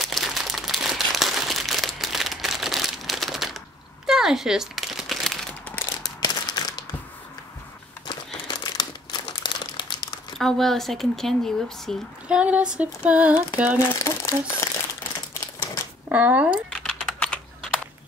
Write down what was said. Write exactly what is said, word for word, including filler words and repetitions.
Delicious. Oh well, a second candy, whoopsie. Carglass répare, Carglass remplace. Oh.